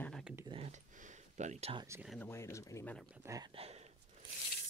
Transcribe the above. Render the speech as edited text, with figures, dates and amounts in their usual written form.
I can do that. Bloody tie's getting in the way, it doesn't really matter about that.